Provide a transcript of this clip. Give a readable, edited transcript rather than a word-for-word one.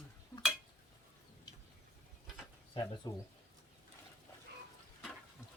แซ่บไปสู่